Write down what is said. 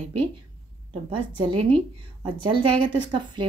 पे, तो बस जले नहीं, और जल जाएगा तो इसका फ्लेम।